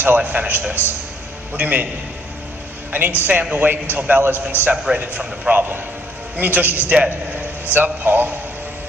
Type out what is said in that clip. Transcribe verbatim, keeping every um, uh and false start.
Until I finish this. What do you mean? I need Sam to wait until Bella's been separated from the problem. You mean till she's dead? It's up, Paul.